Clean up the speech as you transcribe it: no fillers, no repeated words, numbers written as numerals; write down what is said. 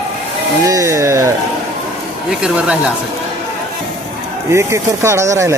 म्हणजे एकरवर राहिला असेल. 1 एकर काढायचा राहिलाय.